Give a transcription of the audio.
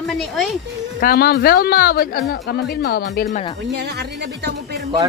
Man ni oy. Kang Ma'am Vilma with ano, kang Ma'am Vilma o Ma'am Vilma na. Unya na ari na bitaw mo pirmi.